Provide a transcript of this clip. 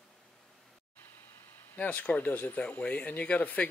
NASCAR does it that way, and you got to figure.